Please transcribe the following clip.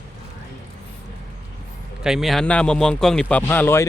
ใครไม่หันหน้ามามองกล้องนี่ปรับ500